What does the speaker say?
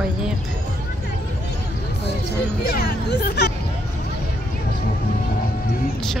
قایق.